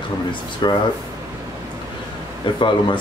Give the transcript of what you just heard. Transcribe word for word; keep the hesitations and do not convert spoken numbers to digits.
Comment, and subscribe. And follow my